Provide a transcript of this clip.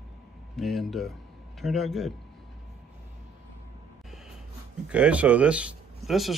And turned out good. Okay, so this is